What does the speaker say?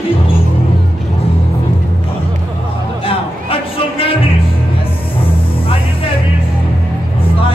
Now, I'm so nervous. Yes. Are you nervous?